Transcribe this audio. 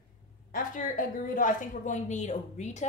After a Garuda, I think we're going to need Orita.